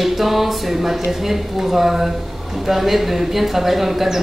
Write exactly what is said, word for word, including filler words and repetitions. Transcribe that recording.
Temps, ce matériel pour euh, nous permettre de bien travailler dans le cadre de